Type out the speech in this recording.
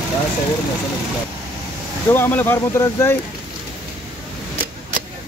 تعالى صورنا يا سنة. شوف عمل في الموتور إزاي.